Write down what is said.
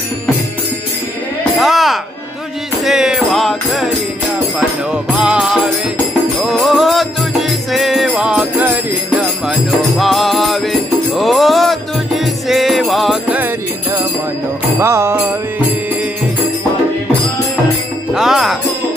हा, तुझी सेवा करीन मनोभावे, ओ तुझी सेवा करीन मनोभावे, ओ तुझी सेवा करीन मनोभावे. हा.